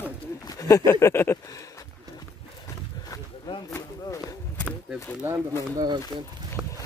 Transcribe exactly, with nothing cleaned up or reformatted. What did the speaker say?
Desvelando nos andaba aquel.